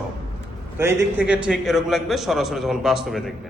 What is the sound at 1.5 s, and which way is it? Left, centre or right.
A man's voice, centre.